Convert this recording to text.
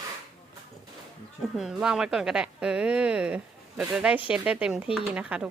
อื้อหือวางไว้ก่อนก็ได้ เออ เราจะได้เช็ดได้เต็มที่นะคะทุก